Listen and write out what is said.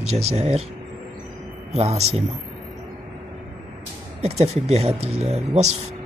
الجزائر العاصمة. نكتفي بهذا الوصف.